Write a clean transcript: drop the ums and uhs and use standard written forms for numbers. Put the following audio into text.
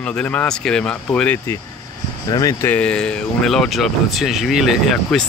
Hanno delle maschere, ma poveretti, veramente un elogio alla protezione civile e a questi.